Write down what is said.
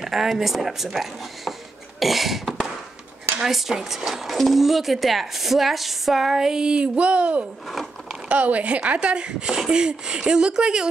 I messed it up so bad. My strength. Look at that. Flashfire. Whoa. Oh, wait. Hey, I thought it looked like it